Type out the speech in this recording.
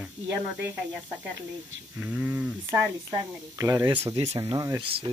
Y ya no deja ya sacar leche. Y sale sangre. Claro, eso dicen, ¿no? Es.